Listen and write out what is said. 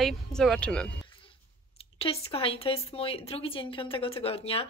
Zobaczymy. Cześć kochani, to jest mój drugi dzień piątego tygodnia.